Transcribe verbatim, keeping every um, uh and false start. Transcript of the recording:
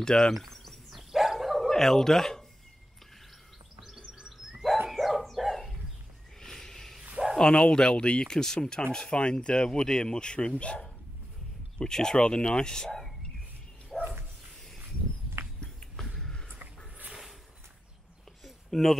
Um, elder. On old elder you can sometimes find uh, wood ear mushrooms, which is rather nice. Another